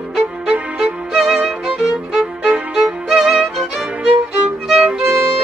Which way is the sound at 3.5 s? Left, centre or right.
Centre.